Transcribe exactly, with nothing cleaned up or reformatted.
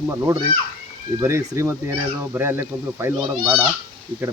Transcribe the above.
ತುಂಬ ನೋಡ್ರಿ. ಈ ಬರೀ ಶ್ರೀಮತಿ ಏರಿಯಾದು ಬರೀ ಅಲ್ಲೇ ಕುಂತು ಫೈಲ್ ನೋಡೋದು ಬೇಡ ಈ ಕಡೆ.